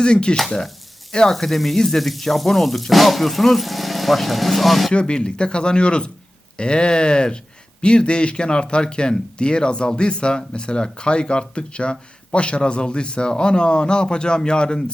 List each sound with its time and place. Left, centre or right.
0.0 s speech: left
1.3 s frying: centre
2.3 s speech: centre
4.9 s speech: left